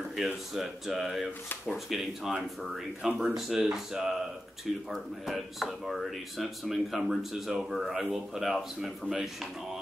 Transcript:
Is that, of course, getting time for encumbrances. Two department heads have already sent some encumbrances over. I will put out some information on.